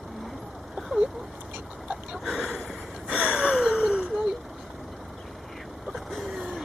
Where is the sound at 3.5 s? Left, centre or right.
Centre.